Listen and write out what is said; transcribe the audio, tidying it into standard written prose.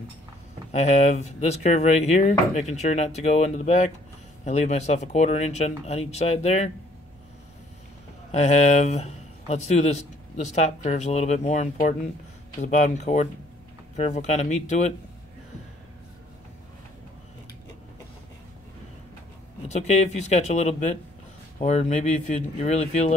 I have this curve right here, making sure not to go into the back. I leave myself a quarter inch on each side there. I have, let's do this top curve's a little bit more important because the bottom curve will kind of meet to it. It's okay if you sketch a little bit, or maybe if you really feel